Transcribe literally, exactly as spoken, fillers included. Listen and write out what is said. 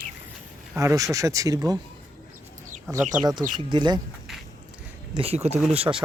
আরও শশা ছিঁড়ব, আল্লাহ তাআলা তৌফিক দিলে। দেখি কতগুলো শশা।